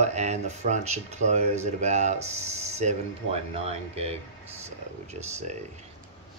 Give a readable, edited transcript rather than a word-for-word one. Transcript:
And the front should close at about 7.9 gigs, so we'll just see.